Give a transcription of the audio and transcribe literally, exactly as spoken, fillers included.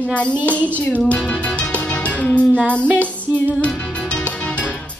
I need you, and I miss you.